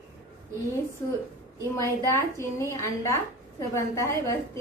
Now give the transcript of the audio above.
ये मैदा, चीनी, अंडा से बनता है। बस।